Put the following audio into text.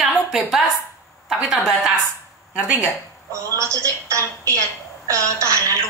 Kamu bebas tapi terbatas. Ngerti nggak? Oh, maksudnya iya, tahanan.